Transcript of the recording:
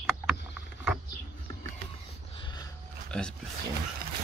As before.